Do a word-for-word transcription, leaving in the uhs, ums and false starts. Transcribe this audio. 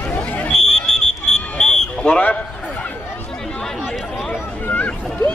Allemaal.